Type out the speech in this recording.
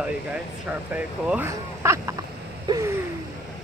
You guys trying to play it cool.